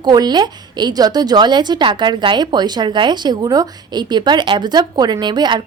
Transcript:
করলে এই যত জল আছে টাকার গায়ে, পয়সার গায়ে, সেগুলো এই পেপার অ্যাবজর্ব করে নেবে আর।